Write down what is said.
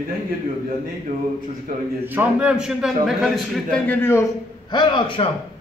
Neden geliyordu ya? Neydi o çocukların geldiği? Çamlıhemşin'den, Mekaniskrit'ten geliyor. Her akşam.